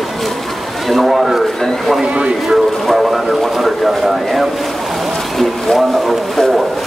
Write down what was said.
In the water, event 23, girls 12 and under 100 yard IM, heat 104.